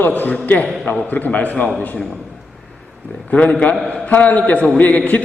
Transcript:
들어줄게 라고 그렇게 말씀하고 계시는 겁니다. 네, 그러니까 하나님께서 우리에게